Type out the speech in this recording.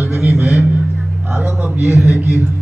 Balcony में। आलम अब ये है कि।